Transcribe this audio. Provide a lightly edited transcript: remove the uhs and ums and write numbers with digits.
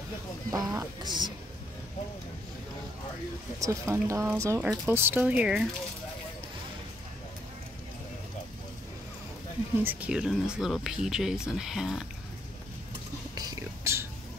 Box. Lots of fun dolls. Oh, Urkel's still here. He's cute in his little PJs and hat. Cute.